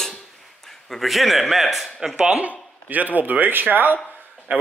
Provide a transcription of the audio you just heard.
We beginnen met een pan. Die zetten we op de weegschaal. En